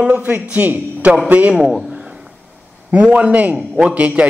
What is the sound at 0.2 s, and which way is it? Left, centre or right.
A man's voice, right.